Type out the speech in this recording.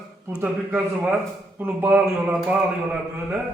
Burada bir gazı var. Bunu bağlıyorlar, bağlıyorlar böyle.